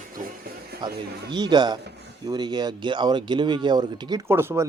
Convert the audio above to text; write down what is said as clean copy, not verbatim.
ಇತ್ತು. ಆದರೆ ಈಗ ಇವರಿಗೆ ಅವರ ಗೆಲುವಿಗೆ ಅವ್ರಿಗೆ ಟಿಕೆಟ್ ಕೊಡಿಸುವಲ್ಲಿ.